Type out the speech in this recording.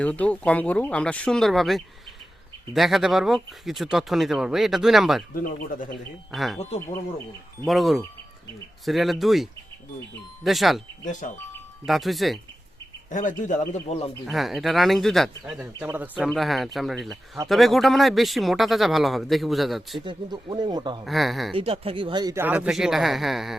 যেহেতু কম গরু, আমরা সুন্দরভাবে দেখাতে পারবো, কিছু তথ্য নিতে পারবো। এটা 2 নাম্বার। 2 নম্বর গরুটা দেখেন দেখি। হ্যাঁ। কত বড় বড় গরু। বড় গরু, সিরিয়ালের 2। 2 2। দেশাল। দেশাল। দাঁত হইছে? হ্যাঁ ভাই, দুই দাঁত, আমি তো বললাম দুই। হ্যাঁ, এটা রানিং দুই দাঁত। এই দেখেন চামড়া দেখছেন? চামড়া, হ্যাঁ, চামড়া ঢিলা। তবে গরুটা মনে হয় বেশি মোটা তাজা ভালো হবে, দেখে বোঝা যাচ্ছে। এটা কিন্তু অনেক মোটা হবে। হ্যাঁ হ্যাঁ। এটা থাকি ভাই, এটা আরো বেশি এটা থেকে এটা, হ্যাঁ।